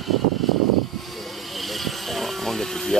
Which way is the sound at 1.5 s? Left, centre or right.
Centre.